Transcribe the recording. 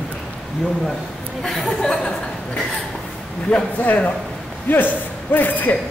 イオンが。いくよ、せーの。よし、これくっつけ。